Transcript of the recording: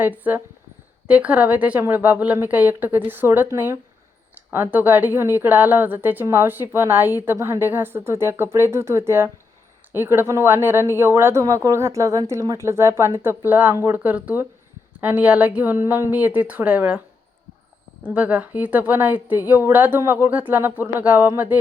साईडचं ते खराब आहे, त्याच्यामुळे बाबूला मी काही एकटं कधी सोडत नाही. आणि तो गाडी घेऊन इकडं आला होता. त्याची मावशी पण, आई इथं भांडे घासत होत्या, कपडे धुत होत्या. इकडं पण वानेरांनी एवढा धुमाकूळ घातला होता आणि तिला म्हटलं जाय पाणी तपलं, आंघोळ कर तू आणि याला घेऊन मग मी येते थोड्या वेळा. बघा इथं पण आहेत ते, एवढा धुमाकूळ घातला ना पूर्ण गावामध्ये.